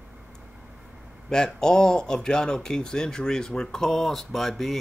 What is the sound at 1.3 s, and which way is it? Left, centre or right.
Speech, centre.